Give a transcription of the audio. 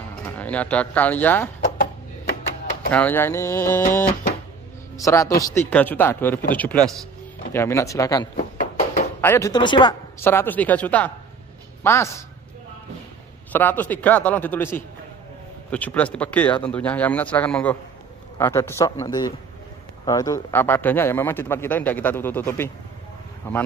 Nah, ini ada Calya. Calya ini 103 juta 2017. Ya, minat silakan. Ayo ditulisi, Pak. 103 juta. Mas. 103 tolong ditulisi. 17 tipe G ya tentunya. Yang minat silakan monggo. Ada desok nanti. Itu apa adanya ya, memang di tempat kita tidak kita tutup-tutupi. Aman.